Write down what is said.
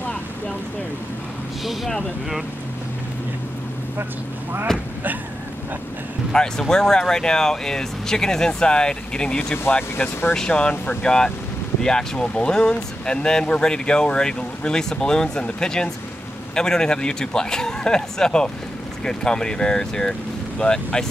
Plaque downstairs. Go grab it. Dude. That's a plaque. All right, so where we're at right now is Chicken is inside getting the YouTube plaque because first Sean forgot the actual balloons, and then we're ready to go. We're ready to release the balloons and the pigeons, and we don't even have the YouTube plaque. So it's a good comedy of errors here. But I